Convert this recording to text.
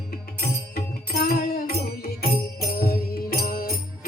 टाळ बोलती कळीला.